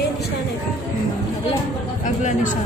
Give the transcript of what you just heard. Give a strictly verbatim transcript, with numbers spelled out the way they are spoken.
ये निशान है। अगला अगला निशान।